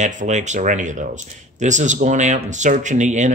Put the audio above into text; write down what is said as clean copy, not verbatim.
Netflix or any of those. This is going out and searching the